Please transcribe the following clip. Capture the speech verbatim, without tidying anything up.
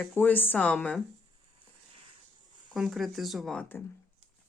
Якої саме, конкретизувати.